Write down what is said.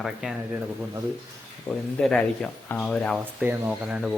നിറയ്ക്കാനായിട്ടാണ് പോകുന്നത്. അപ്പോൾ എന്തരായിരിക്കും ആ ഒരു അവസ്ഥയെ നോക്കാനായിട്ട്.